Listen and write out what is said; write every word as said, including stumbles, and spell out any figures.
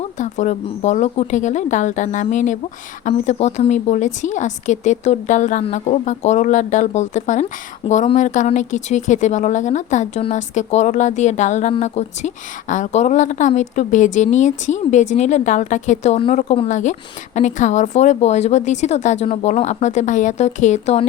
তারপরে বলক উঠে গেলে ডালটা নামিয়ে নেব। আমি তো প্রথমেই বলেছি আজকে তেঁতোর ডাল রান্না করব বা করলার ডাল বলতে পারেন। গরমের কারণে কিছুই খেতে ভালো লাগে না, তার জন্য আজকে করলা দিয়ে ডাল রান্না করছি। আর করলাটা আমি একটু ভেজে নিয়েছি, ভেজে নিলে ডালটা খেতে অন্যরকম লাগে, মানে খাওয়ার পরে বয়সবর দিয়েছি তো তার জন্য বললাম। আপনাদের ভাইয়া তো খেয়ে তো অনেক।